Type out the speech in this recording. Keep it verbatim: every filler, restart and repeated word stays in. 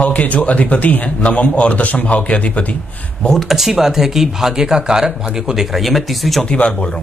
भाव के जो अधिपति हैं, नवम और दशम भाव के अधिपति, बहुत अच्छी बात है कि भाग्य का कारक भाग्य को देख रहा है। ये मैं तीसरी चौथी बार बोल रहा हूं।